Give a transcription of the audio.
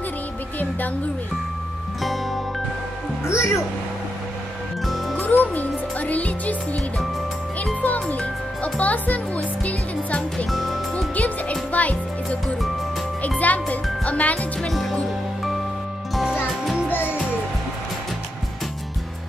Became dungaree. Guru. Guru means a religious leader. Informally, a person who is skilled in something, who gives advice is a guru. Example, a management guru. Jungle.